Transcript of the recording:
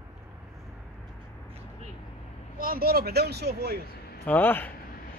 وندورو بعدا ونشوفوا يوسف. ها.